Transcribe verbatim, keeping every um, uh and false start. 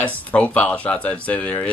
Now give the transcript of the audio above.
Best profile shots I'd say there is.